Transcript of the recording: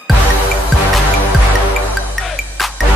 (no speech)